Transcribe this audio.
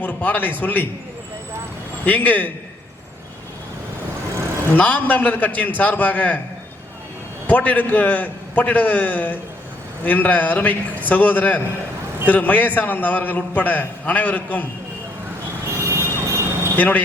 ஒரு பாடலை சொல்லி இங்கு நாம் தமிழர் கட்சியின் சார்பாக போட்டியிடுகின்ற அருமை சகோதரர் திரு மகேசானந்த் அவர்கள் உட்பட அனைவருக்கும் என்னுடைய.